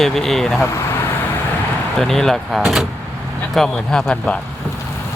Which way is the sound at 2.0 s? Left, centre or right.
Centre.